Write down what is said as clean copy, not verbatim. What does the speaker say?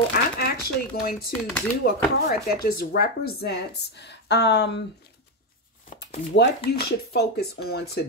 I'm actually going to do a card that just represents what you should focus on today.